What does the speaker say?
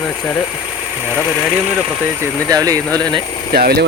എന്ന് വെച്ചാൽ വേറെ പരിപാടിയൊന്നുമില്ല പ്രത്യേകിച്ച്. ഇന്ന് രാവിലെ ചെയ്യുന്ന പോലെ തന്നെ രാവിലെ.